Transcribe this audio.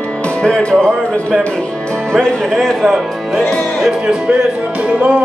Spiritual Harvest members, raise your hands up. Lift your spirits up to the Lord.